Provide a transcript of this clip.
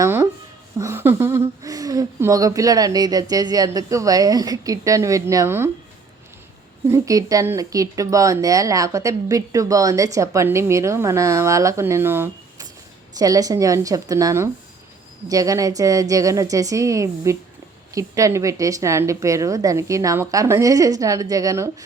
మగపిల్లడండి ఇది వచ్చేసి, అందుకు భయం కిట్టు అని పెట్టినాము. కిట్టు బాగుందా లేకపోతే బిట్టు బాగుందా చెప్పండి మీరు. మన వాళ్ళకు నేను సెలక్షన్ చేయమని చెప్తున్నాను. జగన్ వచ్చేసి కిట్టు అని పెట్టేసినాడు అండి పేరు, దానికి నామకరణం చేసేసినాడు జగను.